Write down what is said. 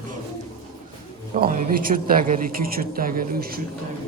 Yani bir küt dəqir, iki küt dəqir, üç küt dəqir.